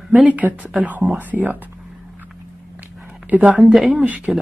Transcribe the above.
ملكة الخماسيات. إذا عنده أي مشكلة.